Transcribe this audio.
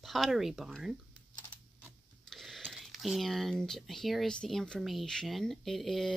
Pottery Barn. And here is the information. It